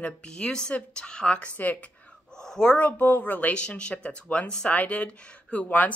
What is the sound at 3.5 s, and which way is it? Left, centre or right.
Speech, centre.